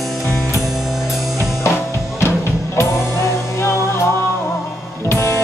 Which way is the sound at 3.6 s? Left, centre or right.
Left.